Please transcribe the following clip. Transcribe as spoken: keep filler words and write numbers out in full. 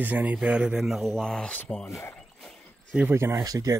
Is any better than the last one. See if we can actually get